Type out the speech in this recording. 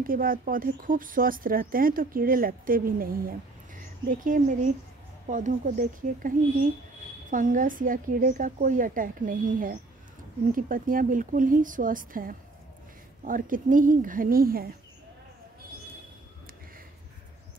के बाद पौधे खूब स्वस्थ रहते हैं तो कीड़े लगते भी नहीं हैं। देखिए मेरी पौधों को देखिए, कहीं भी फंगस या कीड़े का कोई अटैक नहीं है। इनकी पत्तियां बिल्कुल ही स्वस्थ हैं और कितनी ही घनी हैं।